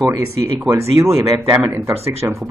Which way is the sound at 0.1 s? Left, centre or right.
Right.